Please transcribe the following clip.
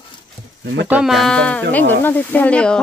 Có mà mấy người nó thì theo liệu.